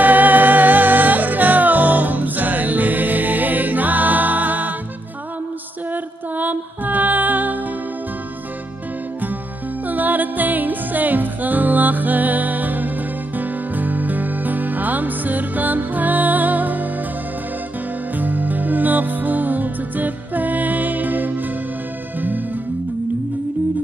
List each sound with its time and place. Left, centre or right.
0.0 s music: right
6.3 s music: right
9.8 s music: right
18.1 s music: right